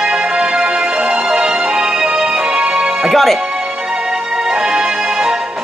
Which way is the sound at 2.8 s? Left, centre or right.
Centre.